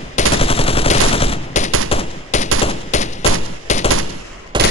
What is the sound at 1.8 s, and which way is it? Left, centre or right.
Gunshot, left.